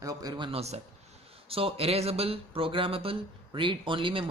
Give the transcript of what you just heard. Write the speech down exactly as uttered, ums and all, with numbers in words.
I hope everyone knows that. So erasable, programmable, read only memory.